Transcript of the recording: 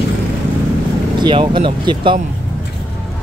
เกี๊ยวขนมจีบต้ม